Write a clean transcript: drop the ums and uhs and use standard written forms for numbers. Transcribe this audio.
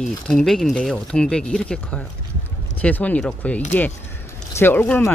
동백인데요. 동백이 이렇게 커요. 제 손 이렇고요. 이게 제 얼굴만.